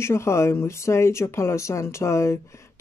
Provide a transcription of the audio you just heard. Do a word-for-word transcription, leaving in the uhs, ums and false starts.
Your home with sage or Palo Santo.